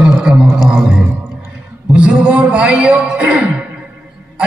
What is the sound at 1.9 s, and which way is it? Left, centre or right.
A man's voice, centre.